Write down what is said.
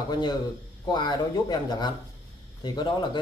Coi như có ai đó giúp em chẳng hạn, thì cái đó là cái.